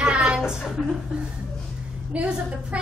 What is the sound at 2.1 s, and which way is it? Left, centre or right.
Speech, right.